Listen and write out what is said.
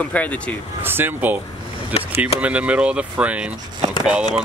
Compare the two. Simple. Just keep them in the middle of the frame and follow them.